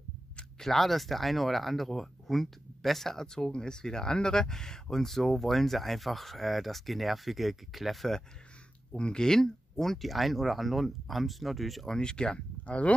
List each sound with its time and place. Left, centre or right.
0.6 s speech: centre
8.9 s speech: centre
12.0 s speech: centre